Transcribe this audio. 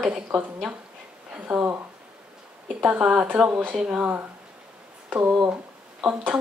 됐거든요. 그래서 이따가 들어보시면 또 엄청.